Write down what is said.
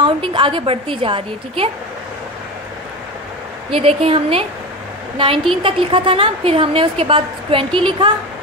Counting आगे बढ़ती जा रही है, ठीक है। ये देखें हमने 19 तक लिखा था ना, फिर हमने उसके बाद 20 लिखा।